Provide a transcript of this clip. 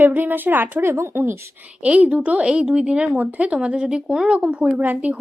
ফেব্রুয়ারি মাসের 18 এবং 19, এই দুই দিনের মধ্যে তোমাদের যদি কোনো রকম ভুলভ্রান্তি।